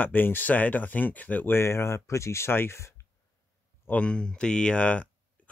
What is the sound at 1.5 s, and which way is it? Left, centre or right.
Speech, left.